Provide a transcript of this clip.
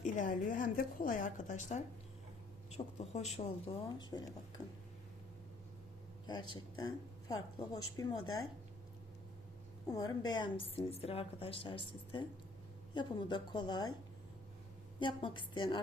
İlerliyor. Hem de kolay arkadaşlar. Çok da hoş oldu. Şöyle bakın. Gerçekten farklı, hoş bir model. Umarım beğenmişsinizdir arkadaşlar siz de. Yapımı da kolay. Yapmak isteyen